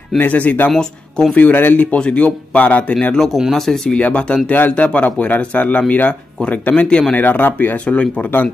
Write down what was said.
Necesitamos configurar el dispositivo para tenerlo con una sensibilidad bastante alta para poder alzar la mira correctamente y de manera rápida. Eso es lo importante.